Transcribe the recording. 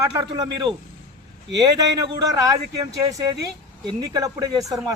మాట్లాడుతున్నారు మీరు. ఏదైనా కూడా రాజకీయం చేసేది ఎన్నికలప్పుడే చేస్తారు. మా.